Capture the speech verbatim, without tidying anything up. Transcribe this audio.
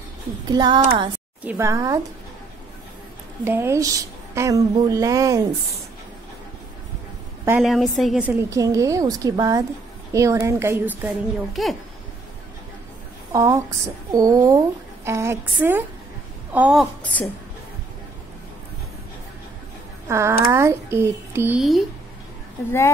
Glass. के बाद dash ambulance. पहले हम इस तरीके से लिखेंगे, उसके बाद ए और एन का यूज करेंगे। Okay, ox, O X ox, R A T rat.